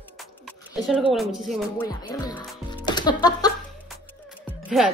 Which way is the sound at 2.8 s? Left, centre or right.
Centre.